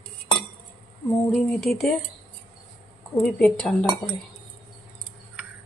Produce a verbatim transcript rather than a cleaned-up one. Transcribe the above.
মৌরি মেথিতে খুবই পেট ঠান্ডা করে।